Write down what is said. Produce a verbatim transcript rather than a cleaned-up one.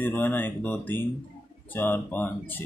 रो है ना, एक दो तीन चार पाँच छः।